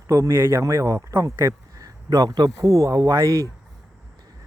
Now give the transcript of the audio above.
ตัวเมียยังไม่ออกต้องเก็บ ดอกตัวผู้เอาไว้